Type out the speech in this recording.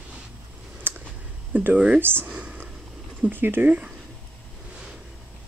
The doors, computer.